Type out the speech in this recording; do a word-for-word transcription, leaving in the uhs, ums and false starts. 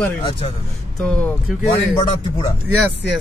अच्छा अच्छा। तो क्योंकि Born and brought up Tripura. Yes yes.